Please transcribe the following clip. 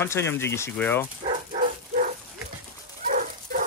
천천히 움직이시고요.